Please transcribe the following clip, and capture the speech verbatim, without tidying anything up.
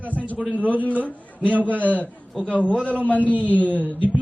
అసహించుకోడిన రోజుల్లో నేను ఒక ఒక హోదాలో మన్ని.